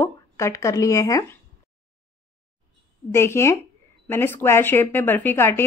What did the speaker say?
Cut कर लिए हैं। देखिए मैंने स्क्वायर शेप में बर्फ़ी काटी।